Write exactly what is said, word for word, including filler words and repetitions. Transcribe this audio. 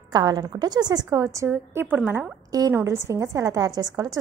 కావాలనుకుంటే చూసేసుకోవచ్చు. ఇప్పుడు మనం ఈ నూడిల్స్ ఫింగర్స్ ఎలా తయారు చేసుకోవాలో.